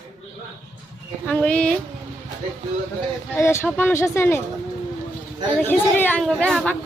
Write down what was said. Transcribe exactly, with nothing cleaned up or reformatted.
আঙ্গুই এই যে সব মানুষ আছে নে, এই যে খিচুড়ি আঙ্গ বেহা পাক।